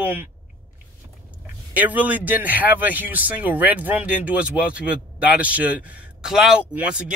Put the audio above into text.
It really didn't have a huge single. Red Room didn't do as well as people thought it should. Clout, once again.